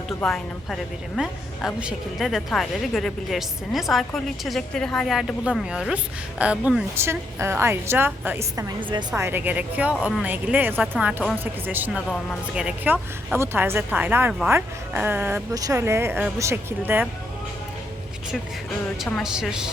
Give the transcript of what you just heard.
Dubai'nin para birimi. Bu şekilde detayları görebilirsiniz. Alkollü içecekleri her yerde bulamıyoruz. Bunun için ayrıca istemeniz vesaire gerekiyor. Onunla ilgili zaten artı 18 yaşında da olmanız gerekiyor. Bu tarz detaylar var. Bu şöyle bu şekilde küçük çamaşır.